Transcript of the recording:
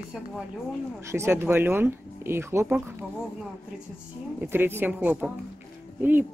62 лен. 62 лен и хлопок. Бавовна 37. И 37 хлопок. И